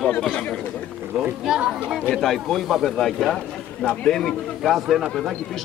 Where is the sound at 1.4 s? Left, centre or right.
Centre.